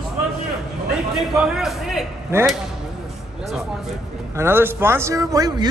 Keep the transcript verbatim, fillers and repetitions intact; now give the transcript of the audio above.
Sponsor. Nick, Nick, go here, Nick. Nick? Another sponsor? Wait, you.